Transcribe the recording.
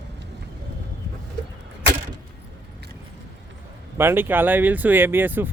బండికి alloy wheels, ABS.